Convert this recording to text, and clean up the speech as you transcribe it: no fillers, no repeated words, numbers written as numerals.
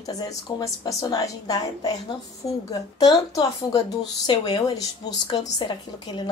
Muitas vezes como esse personagem da eterna fuga. Tanto a fuga do seu eu, eles buscando ser aquilo que ele